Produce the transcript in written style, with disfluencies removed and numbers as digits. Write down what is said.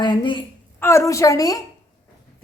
यांनी आरुष आणि.